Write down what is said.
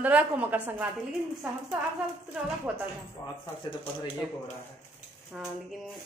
15 को मकर संक्रांति, लेकिन हर साल तो 14 को होता था। 5 साल से तो 15 ये को हो रहा है। हाँ, लेकिन।